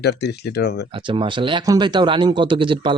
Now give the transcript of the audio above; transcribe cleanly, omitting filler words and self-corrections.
30 litre হবে। আচ্ছা মাশাআল্লাহ। এখন ভাই তাও রানিং কত কেজির পালান?